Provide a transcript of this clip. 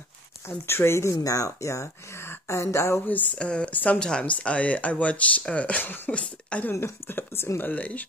I'm trading now, yeah. And I always, sometimes I watch, I don't know if that was in Malaysia.